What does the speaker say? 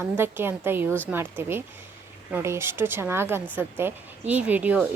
ಅಂದಕ್ಕೆ ಅಂತ ಯೂಸ್ ಮಾಡ್ತೀವಿ. ನೋಡಿ, ಎಷ್ಟು ಚೆನ್ನಾಗಿ ಅನಿಸುತ್ತೆ ಈ ವಿಡಿಯೋ.